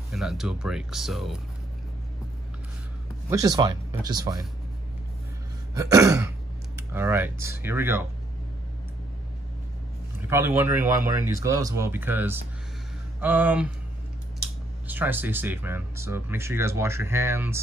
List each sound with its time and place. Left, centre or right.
0.1 s speech: centre
3.3 s speech: centre
5.8 s speech: centre
10.3 s speech: centre
14.9 s speech: centre